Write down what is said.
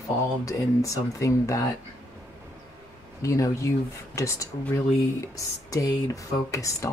Involved in something that, you know, you've just really stayed focused on.